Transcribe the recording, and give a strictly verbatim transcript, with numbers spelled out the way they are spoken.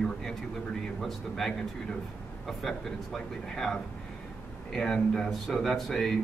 Or anti-liberty, and what's the magnitude of effect that it's likely to have. And uh, so that's a